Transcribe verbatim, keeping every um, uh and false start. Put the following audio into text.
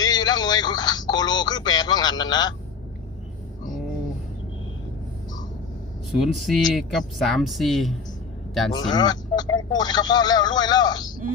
อยู่หลักหน่วยคือโคโลคือแปดวังหันนั่นนะ โอ้ ศูนย์สี่กับสามสี่ อาจารย์สิงห์ เออของพูดก็พอแล้วรวยแล้ว